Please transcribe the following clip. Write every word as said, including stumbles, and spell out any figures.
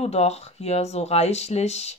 Du doch hier so reichlich.